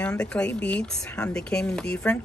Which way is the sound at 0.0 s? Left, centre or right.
Centre.